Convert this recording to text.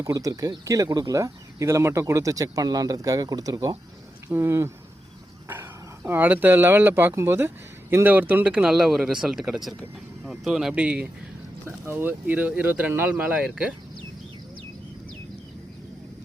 கொடுத்துருக்கு, கீழே கொடுக்கல, இதில் மட்டும் கொடுத்து செக் பண்ணலான்றதுக்காக கொடுத்துருக்கோம். அடுத்த லெவலில் பார்க்கும்போது இந்த ஒரு துண்டுக்கு நல்ல ஒரு ரிசல்ட் கிடச்சிருக்கு. எப்படி 22 நாள் மேலே ஆயிருக்கு.